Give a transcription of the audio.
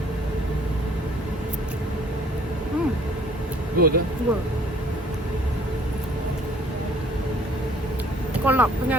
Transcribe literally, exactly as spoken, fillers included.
Good. Good. കൊള്ളാം. ഞാൻ.